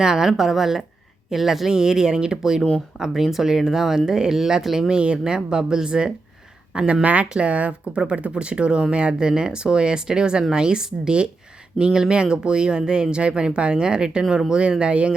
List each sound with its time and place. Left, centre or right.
0.0 s speech: centre
4.9 s speech: right